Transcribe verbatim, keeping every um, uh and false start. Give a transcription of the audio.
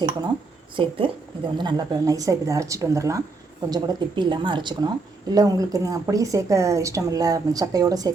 சேர்க்கணும். சேர்த்து இதை வந்து நல்லா நைஸாக இப்போ இதை அரைச்சிட்டு வந்துடலாம். கொஞ்சம் கூட திப்பி இல்லாமல் அரைச்சிக்கணும். இல்லை உங்களுக்கு நீங்கள் அப்படியே சேர்க்க இஷ்டம் இல்லை, சக்கையோடு சேர்க்க.